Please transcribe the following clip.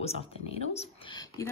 Off the needles. You